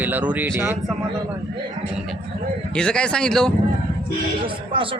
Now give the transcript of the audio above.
पहिला रू रेडी आहे. शांत समाधान आहे. बघून घ्या. हिचं काय सांगितलं हो? 65.